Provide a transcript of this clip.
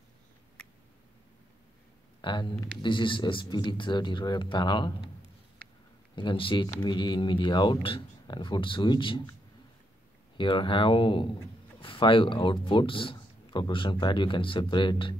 And this is SPD30 rear panel. You can see it MIDI in, MIDI out, and foot switch. Here have 5 outputs. Percussion pad, you can separate.